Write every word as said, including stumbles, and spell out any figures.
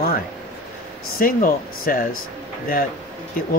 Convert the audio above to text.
Single says that it will.